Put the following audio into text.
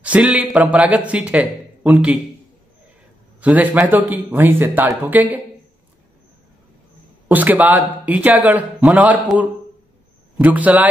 सिल्ली परंपरागत सीट है उनकी, सुदेश महतो की, वहीं से ताल ठोकेंगे। उसके बाद ईचागढ़, मनोहरपुर, जुगसलाई,